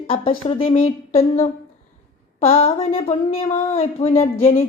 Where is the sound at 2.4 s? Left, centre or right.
Left.